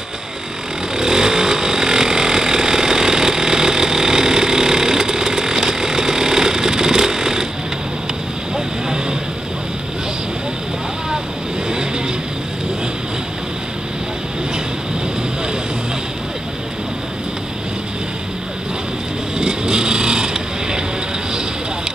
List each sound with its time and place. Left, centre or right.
0.9 s vehicle: right
19.3 s vehicle: right